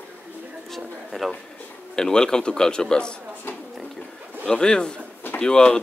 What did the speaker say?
Hello. And welcome to Culture Buzz. Thank you. Raviv, you are